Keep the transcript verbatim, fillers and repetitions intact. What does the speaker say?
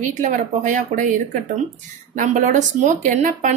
வீட்டில் வர புகையாக கூட இருக்கட்டும், நம்மளோட ஸ்மோக் என்ன பண்.